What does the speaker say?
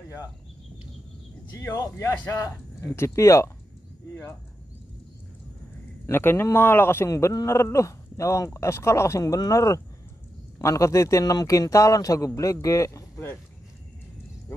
Ya. Cio biasa. Cipio. Iya. Nah kayaknya malah kasih bener duh. Nyawang SK lah kasih bener. Ngan ketitin 6 kintalan sageblege. Geblek.